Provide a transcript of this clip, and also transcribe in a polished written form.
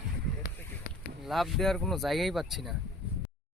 লাভ দেওয়ার কোনো জায়গাই পাচ্ছি না।